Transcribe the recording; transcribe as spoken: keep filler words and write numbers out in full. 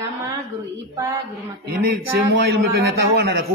Agama, guru I P A, guru matematika. Ini semua ilmu pengetahuan ada.